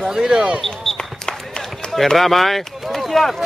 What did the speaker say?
Ramiro. Bien, Rama, eh.